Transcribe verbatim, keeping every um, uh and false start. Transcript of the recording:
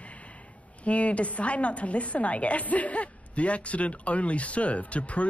You decide not to listen, I guess. The accident only served to prove